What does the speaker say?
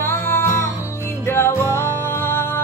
Indawa.